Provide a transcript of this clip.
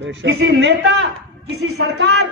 किसी नेता, किसी सरकार।